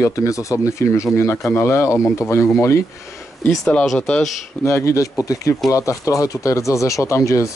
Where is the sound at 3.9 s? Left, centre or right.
Centre.